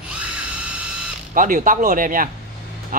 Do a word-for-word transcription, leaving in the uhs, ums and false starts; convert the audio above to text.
Có điều tốc luôn em nha.